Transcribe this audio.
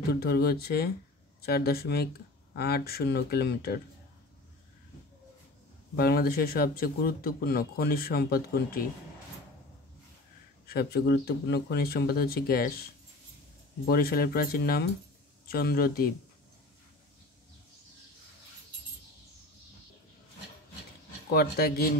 সেতুর দৈর্ঘ্য হচ্ছে 4.80 কিলোমিটার। বাংলাদেশের সবচেয়ে গুরুত্বপূর্ণ খনিজ সম্পদ কোনটি? সবচেয়ে গুরুত্বপূর্ণ খনিজ সম্পদ হচ্ছে গ্যাস। বরিশালের প্রাচীন নাম চন্দ্রদ্বীপ। কর্তা।